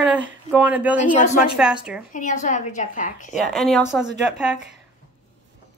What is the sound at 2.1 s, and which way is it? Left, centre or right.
A woman's voice, left.